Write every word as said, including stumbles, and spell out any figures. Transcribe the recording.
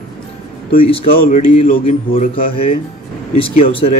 तो इसका already login हो रखा है। इसकी अवसर।